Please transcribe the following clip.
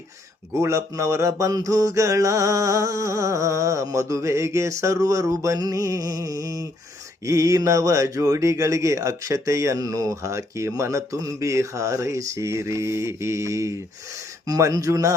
ಗೂಳಪ್ಪನವರ ಬಂಧುಗಳ ಮದುವೆಗೆ ಸರ್ವರು ಬನ್ನಿ. ಈ ನವ ಜೋಡಿಗಳಿಗೆ ಅಕ್ಷತೆಯನ್ನು ಹಾಕಿ ಮನ ತುಂಬಿ ಹಾರೈಸಿರಿ. ಮಂಜುನಾ.